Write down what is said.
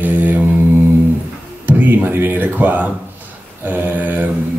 Prima di venire qua,